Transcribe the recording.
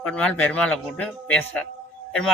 ஒரு நாள் பெருமாளை கூப்பிட்டு பேசுகிறார். பெருமாள்.